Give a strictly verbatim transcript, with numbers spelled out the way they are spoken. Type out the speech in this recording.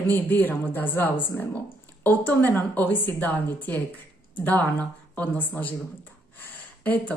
Mi biramo da zauzmemo. O tome nam ovisi daljnji tijek dana, odnosno života. Eto.